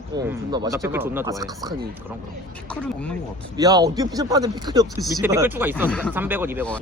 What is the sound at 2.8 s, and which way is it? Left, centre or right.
Speech, centre.